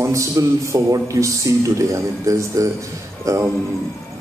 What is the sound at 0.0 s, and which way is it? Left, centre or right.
A man's voice, right.